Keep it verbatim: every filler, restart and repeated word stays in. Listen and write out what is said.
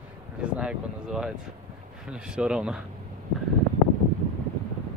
Не знаю, как он называется. Мне все равно.